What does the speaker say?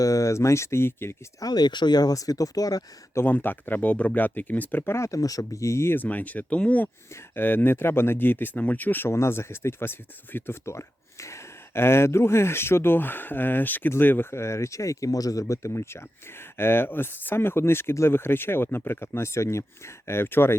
зменшити її кількість. Але якщо є у вас фітофтора, то вам так треба обробляти якимись препаратами, щоб її зменшити. Тому не треба надіятись на мульчу, що вона захистить вас від фітофтори. Друге, щодо шкідливих речей, які може зробити мульча. Самих одних шкідливих речей, от, наприклад, на сьогодні, вчора.